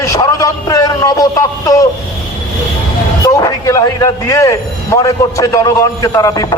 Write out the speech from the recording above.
ষড়যন্ত্রের নবতত্ত্ব তৌফিক এলাহিরা দিয়ে মনে করছে জনগণকে তারা বিভ্রান্ত।